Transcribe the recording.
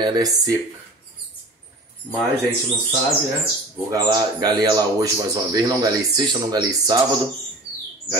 Ela é seca. Mas a gente não sabe, né? Vou galar ela hoje mais uma vez. Não galei sexta, não galei sábado.